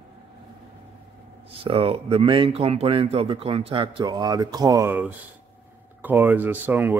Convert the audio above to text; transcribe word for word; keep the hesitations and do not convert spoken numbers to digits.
So the main component of the contactor are the coils. The coils are somewhere.